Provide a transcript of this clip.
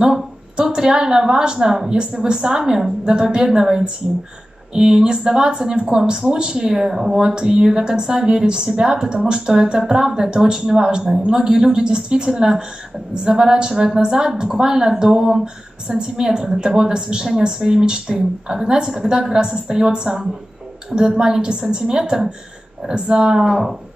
Ну, тут реально важно, если вы сами, до победного идти. И не сдаваться ни в коем случае, вот, и до конца верить в себя, потому что это правда, это очень важно. И многие люди действительно заворачивают назад буквально до сантиметра, до совершения своей мечты. А вы знаете, когда как раз остается этот маленький сантиметр за